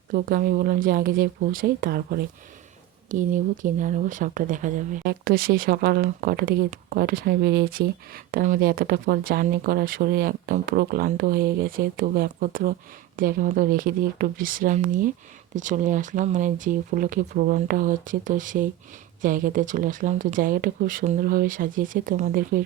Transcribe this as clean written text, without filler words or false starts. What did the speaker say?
তো ওকে আমি বললাম যে আগে যাই পৌঁছাই, তারপরে কী নেবো কী না নেবো সবটা দেখা যাবে। এক তো সেই সকাল কটা থেকে কয়টার সময় বেরিয়েছি, তার মধ্যে এতটা পর জার্নি করা শরীর একদম পুরো ক্লান্ত হয়ে গেছে। তো ব্যাগপত্র জায়গা মতো রেখে দিয়ে একটু বিশ্রাম নিয়ে তো চলে আসলাম, মানে যে উপলক্ষে প্রোগ্রামটা হচ্ছে তো সেই জায়গাতে চলে আসলাম। তো জায়গাটা খুব সুন্দরভাবে সাজিয়েছে, তোমাদেরকে।